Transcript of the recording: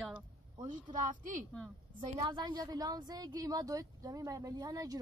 خودش تو رفتی؟ زینب زنگ قیلان زی ما دوی دمی ملیحه.